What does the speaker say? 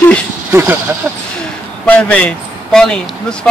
Mas bem, Paulinho, nos